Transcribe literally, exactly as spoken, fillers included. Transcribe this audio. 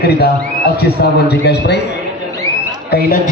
करिता अक्षय सावंतचे cash price. Kailas.